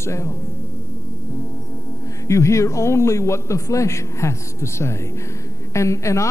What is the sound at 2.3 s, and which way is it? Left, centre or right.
A woman's voice, left.